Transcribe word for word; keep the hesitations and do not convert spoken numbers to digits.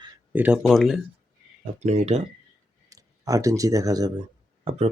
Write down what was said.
এটা পরলে আপনি এটা আট ইঞ্চি দেখা যাবে। আপনার।